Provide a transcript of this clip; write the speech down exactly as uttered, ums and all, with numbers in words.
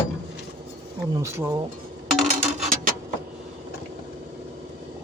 Одним словом.